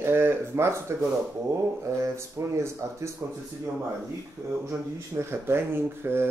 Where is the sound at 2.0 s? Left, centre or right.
Right.